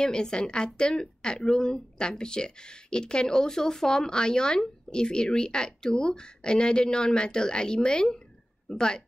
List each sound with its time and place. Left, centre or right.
0.0 s speech: centre